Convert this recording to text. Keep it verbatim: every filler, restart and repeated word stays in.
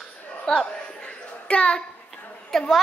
But the, the.